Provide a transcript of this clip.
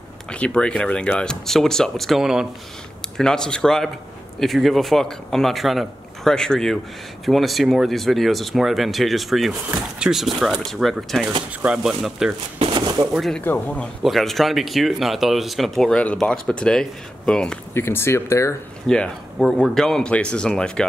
I keep breaking everything, guys. So what's up? What's going on? If you're not subscribed, if you give a fuck, I'm not trying to pressure you. If you want to see more of these videos, it's more advantageous for you to subscribe. It's a red rectangular subscribe button up there. But where did it go? Hold on. Look, I was trying to be cute and I thought I was just going to pull it right out of the box, but today, boom. You can see up there. Yeah, we're going places in life, guys.